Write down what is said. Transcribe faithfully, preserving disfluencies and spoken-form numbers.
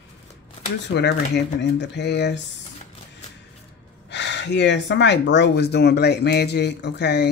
Due to whatever happened in the past. Yeah, somebody bro was doing black magic, okay?